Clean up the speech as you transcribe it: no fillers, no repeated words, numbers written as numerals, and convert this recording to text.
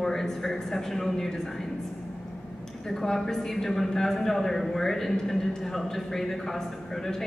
Awards for exceptional new designs. The co-op received a $1,000 award intended to help defray the cost of prototypes.